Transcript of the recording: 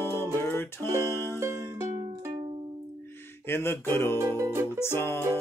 Summertime in the good old summer.